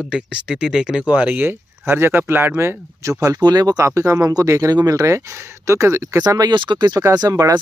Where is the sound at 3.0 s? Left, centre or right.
Right.